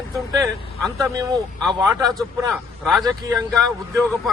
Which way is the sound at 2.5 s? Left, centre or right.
Centre.